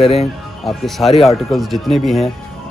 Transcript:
करें, आपके सारे आर्टिकल्स जितने भी हैं।